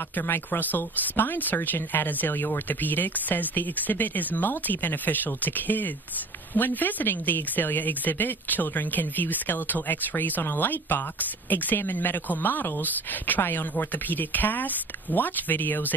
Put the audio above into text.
Dr. Mike Russell, spine surgeon at Azalea Orthopedics, says the exhibit is multi-beneficial to kids. When visiting the Azalea exhibit, children can view skeletal x-rays on a light box, examine medical models, try on orthopedic casts, watch videos,